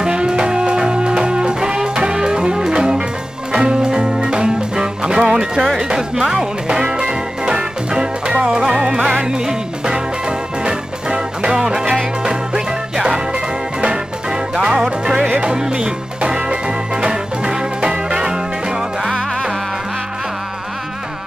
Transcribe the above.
I'm going to church this morning. I fall on my knees. I'm gonna ask the preacher, Lord, pray for me. Because I.